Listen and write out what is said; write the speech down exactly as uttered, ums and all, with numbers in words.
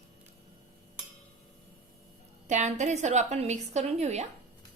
त्यानंतर हे सर्व आपण मिक्स करून घेऊया.